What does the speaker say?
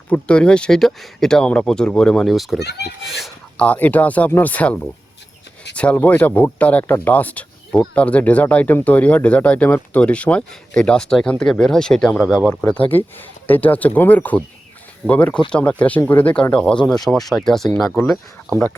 Food তৈরি হয় সেইটা, এটাও আমরা প্রচুর পরিমাণে ইউজ করে থাকি। আর এটা আছে আপনার স্যালভো। স্যালভো এটা ভুট্টার একটা ডাস্ট, ভুট্টার যে ডেজার্ট আইটেম তৈরি হয়, ডেজার্ট আইটেমের তৈরির সময় এই ডাস্টটা এখান থেকে বের হয়, সেটা আমরা ব্যবহার করে থাকি। এটা হচ্ছে গমের খুদ। গমের খুদটা আমরা ক্র্যাশিং করে দিই, কারণ এটা হজমের সমস্যা হয়, ক্র্যাশিং না করলে আমরা।